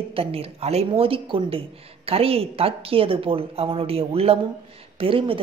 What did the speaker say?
தண்ணீர் அலைமோதிக் கொண்டு கரையை தாக்கியது போல் அவனுடைய உள்ளமும் பெருமித.